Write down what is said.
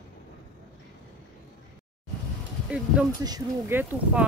एकदम से शुरू हो गया तूफान।